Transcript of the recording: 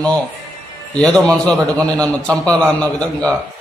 ఏదో మనసులో పెట్టుకొని నన్ను చంపాలా అన్న విధంగా.